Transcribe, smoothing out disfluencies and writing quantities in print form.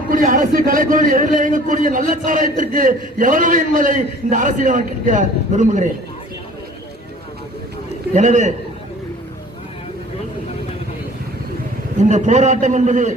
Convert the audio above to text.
அரசு கலைக்குழு எதிரில் இயங்கக்கூடிய நல்ல சாராயத்திற்கு எவ்வளவு என்பதை இந்த அரசிடம் நான் கேட்க விரும்புகிறேன். எனவே இந்த போராட்டம் என்பது